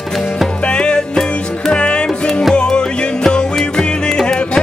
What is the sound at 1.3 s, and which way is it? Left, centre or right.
Music, left.